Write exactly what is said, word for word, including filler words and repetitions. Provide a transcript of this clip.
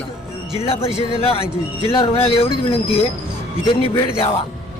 जिल्हा परिषदेला, जिल्हा रुग्णालयाला एवढीच विनंती आहे की त्यांनी भेट द्यावा.